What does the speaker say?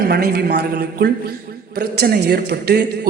மனைவிமார்களுக்குள் பிரச்சனை ஏற்பட்டு.